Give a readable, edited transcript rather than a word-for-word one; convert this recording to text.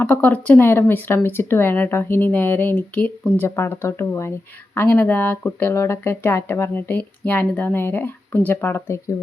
അപ്പോൾ കുറച്ച് നേരം വിശ്രമിച്ചിട്ട് വേണം കേട്ടോ ഇനി നേരെ എനിക്ക് പുഞ്ചപ്പാടത്തോട്ട് പോകാൻ. അങ്ങനെ ഇതാ കുട്ടികളോടൊക്കെ ടാറ്റ പറഞ്ഞിട്ട് ഞാനിതാ നേരെ പുഞ്ചപ്പാടത്തേക്ക്.